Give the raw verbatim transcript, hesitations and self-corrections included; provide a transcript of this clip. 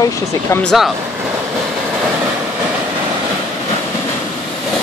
It comes up.